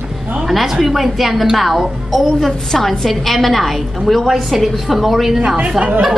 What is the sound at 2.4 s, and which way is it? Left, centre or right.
A woman's voice, centre.